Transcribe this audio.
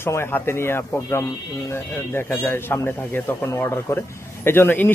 সময় হাতে নিয়ে প্রোগ্রাম দেখা যায় সামনে থাকে, তখন অর্ডার করে। এই জন্য।